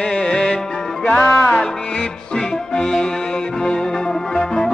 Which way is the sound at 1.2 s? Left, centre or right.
Left.